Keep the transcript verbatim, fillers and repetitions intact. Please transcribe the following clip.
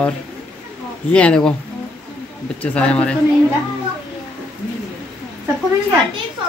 और ये है देखो बच्चे सारे हमारे। सबको मिल गया।